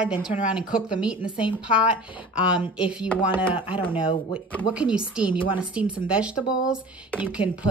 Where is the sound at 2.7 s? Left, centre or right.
Centre.